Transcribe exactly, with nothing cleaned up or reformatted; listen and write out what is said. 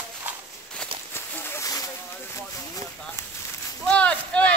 Flag!